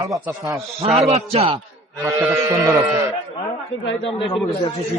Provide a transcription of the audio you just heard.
ষাঁড় বাচ্চা। বাচ্চাটা সুন্দর আছে।